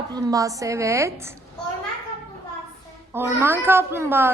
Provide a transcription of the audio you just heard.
Kaplumbağası, evet. Orman kaplumbağası. Orman kaplumbağası.